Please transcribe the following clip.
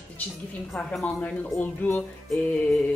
Çizgi film kahramanlarının olduğu.